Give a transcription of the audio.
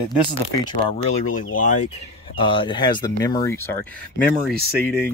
This is the feature I really, really like. It has the memory seating.